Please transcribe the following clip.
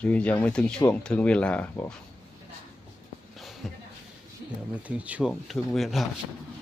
หรือยังไม่ถึงช่วงถึงเวลาบอก ยังไม่ถึงช่วงถึงเวลา